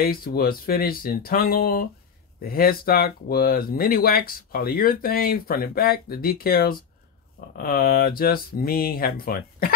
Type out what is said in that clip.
Base was finished in tung oil. The headstock was Minwax polyurethane, front and back. The decals, just me having fun.